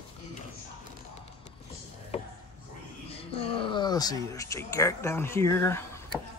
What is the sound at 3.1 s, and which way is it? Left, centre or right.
Speech, centre.